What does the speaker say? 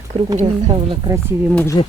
Крупними. Я ставила красивее, ми вже.